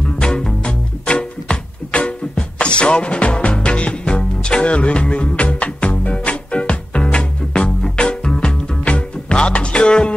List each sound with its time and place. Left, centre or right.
0.2 s music: centre